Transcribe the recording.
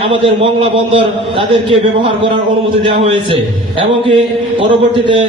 আমাদের মংলা বন্দর তাদেরকে ব্যবহার করার অনুমতি দেওয়া হয়েছে এবং কি পরবর্তীতে।